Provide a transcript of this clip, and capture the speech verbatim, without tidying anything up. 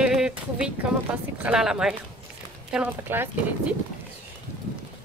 Trouver comment passer pour aller à la mer. Tellement pas clair ce que j'ai dit.